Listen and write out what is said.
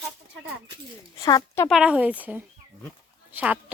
7টা পাড়া হয়েছে, 7টা।